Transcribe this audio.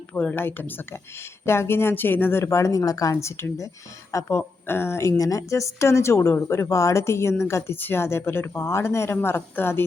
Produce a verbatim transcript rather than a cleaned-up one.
പോലുള്ള ഐറ്റംസൊക്കെ. രാഗി ഞാൻ ചെയ്യുന്നത് ഒരുപാട് നിങ്ങളെ കാണിച്ചിട്ടുണ്ട്. അപ്പോൾ ഇങ്ങനെ ജസ്റ്റ് ഒന്ന് ചൂട് കൊടുക്കും. ഒരുപാട് തീയൊന്നും കത്തിച്ച് അതേപോലെ ഒരുപാട് നേരം വറുത്ത് അതിൽ.